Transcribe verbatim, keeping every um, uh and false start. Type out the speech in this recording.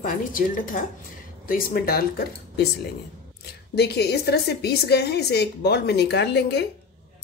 पानी चिल्ड था तो इसमें डालकर पीस लेंगे। देखिए इस तरह से पीस गए हैं, इसे एक बॉल में निकाल लेंगे।